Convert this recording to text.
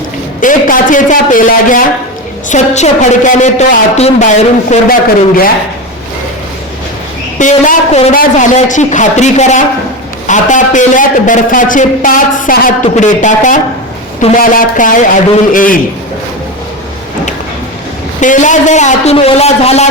एक काचेचा पेला घ्या. स्वच्छ फडक्याने तो आतून बाहेरून कोरडा करून घ्या. पेला कोरडा झाल्याची खात्री करा. आता पेल्यात बर्फाचे 5-6 तुकडे टाका. तुम्हाला काय आढळून येईल? पेला जर आतून ओला झाला.